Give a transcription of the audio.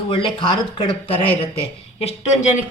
ಒಳ್ಳೆ ಖಾರದ ಕಡುಬು ಥರ ಇರುತ್ತೆ. ಎಷ್ಟೊಂದು ಜನಕ್ಕೆ.